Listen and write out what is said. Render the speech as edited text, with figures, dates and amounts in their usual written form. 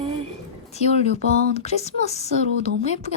디올 류번 크리스마스로 너무 예쁘게.